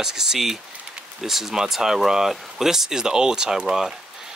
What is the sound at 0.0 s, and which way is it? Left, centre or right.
Speech, centre.